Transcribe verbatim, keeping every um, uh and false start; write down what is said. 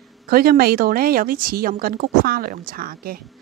佢嘅味道呢，有啲似飲緊菊花涼茶嘅。